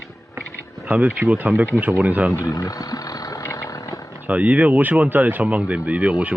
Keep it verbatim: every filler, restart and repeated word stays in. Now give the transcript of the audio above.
담배 피고 담배꽁 쳐버린 사람들이 있네. 자, 이백오십 원짜리 전망대입니다. 이백오십.